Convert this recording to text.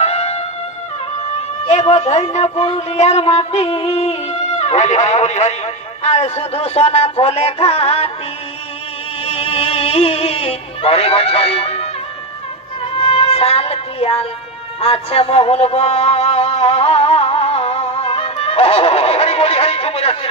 এগো ধন্য পুরুলিয়ার মাটি। হরি হরি হরি হরি। আর শুধু সোনা ফলে খাটি। বারে বাছারি। শাল পিয়াল আছে মহুল। হরি হরি বলি হরি ঝুমুর।